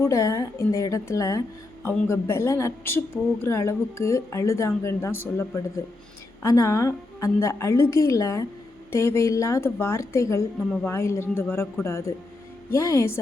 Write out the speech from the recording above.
கூட இந்த இடத்துல அவங்க பலனற்று போகிற அளவுக்கு அழுதாங்கன்னு தான் சொல்லப்படுது. ஆனால் அந்த அழுகையில் தேவையில்லாத வார்த்தைகள் நம்ம வாயிலிருந்து வரக்கூடாது. ஏன்?